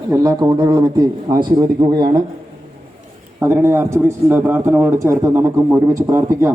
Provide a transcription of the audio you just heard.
എല്ലാ കൗണ്ടറുകളും എത്തി ആശീർവദിക്കുകയാണ്. അതിനെ ആർച്ച് പ്രീസ്റ്റിന്റെ പ്രാർത്ഥനയോട് ചേർത്ത് നമുക്കും ഒരുമിച്ച് പ്രാർത്ഥിക്കാം.